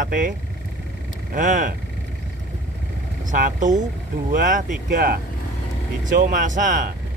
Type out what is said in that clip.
T. Nah. 1, 2, 3. Hijau masa.